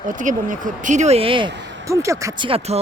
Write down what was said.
어떻게 보면 그 비료의 품격 가치가 더.